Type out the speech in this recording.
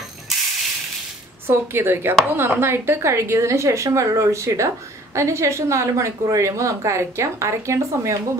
Soak ചെയ്ത് വയ്ക്കുക. അപ്പോൾ നന്നായിട്ട് കഴുകിയതിന് ശേഷം വെള്ളം ഒഴിച്ചിടുക. അതിനുശേഷം 4 മണിക്കൂർ കഴിയുമ്പോൾ നമുക്ക് അരയ്ക്കാം. അരയ്ക്കേണ്ട സമയമാകുമ്പോൾ